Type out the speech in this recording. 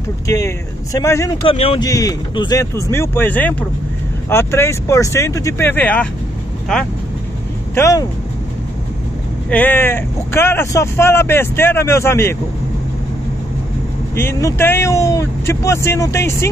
Porque você imagina um caminhão de 200 mil, por exemplo, a 3% de IPVA, tá? Então, o cara só fala besteira, meus amigos. E não tem um, tipo assim, não tem 5